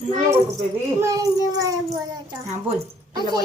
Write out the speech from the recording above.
Baby. मला बोलायचं. हा, बोल, तुला.